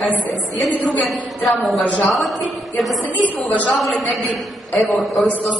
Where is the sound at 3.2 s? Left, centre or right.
Left.